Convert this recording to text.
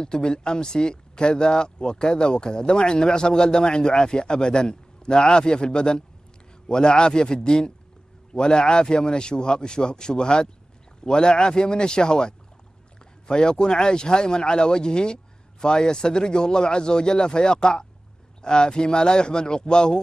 بالأمس كذا وكذا وكذا. ده ما النبي عليه الصلاة والسلام قال ده ما عنده عافية أبدا، لا عافية في البدن ولا عافية في الدين ولا عافية من الشبهات ولا عافية من الشهوات، فيكون عايش هائما على وجهه، فيستدرجه الله عز وجل فيقع فيما لا يحمد عقباه.